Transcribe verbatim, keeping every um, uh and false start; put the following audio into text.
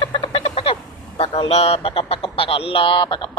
Bacala, baca, baca, bacala, baca.